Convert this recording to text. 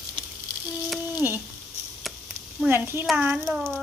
นี่ เหมือนที่ร้านเล